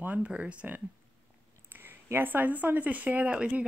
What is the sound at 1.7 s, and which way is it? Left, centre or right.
Speech, right.